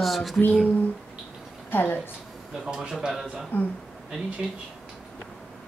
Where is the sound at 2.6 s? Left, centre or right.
Centre.